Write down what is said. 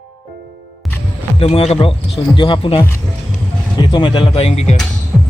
Hello mga kabro, so medyo hapon na. So ito may dala tayong bigas.